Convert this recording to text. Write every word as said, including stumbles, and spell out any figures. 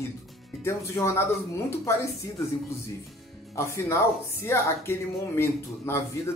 E temos jornadas muito parecidas, inclusive. Afinal, se aquele momento na vida